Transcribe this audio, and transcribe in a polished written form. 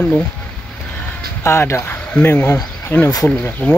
Ɗum aada men on, enen Fulɓe. Ko.